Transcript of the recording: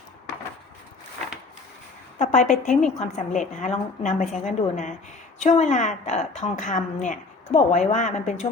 ต่อไปเป็นเทคนิคความสำเร็จนะคะลองนำไปใช้กันดูนะ ช่วงเวลาทองคำเนี่ยเขาบอกไว้ว่ามันเป็นช่วง